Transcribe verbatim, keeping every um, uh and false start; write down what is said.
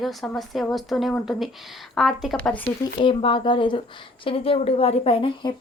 సమస్య వస్తూనే ఉంటుంది. ఆర్థిక పరిస్థితి ఏం బాగాలేదు. శనిదేవుడు వారిపైన.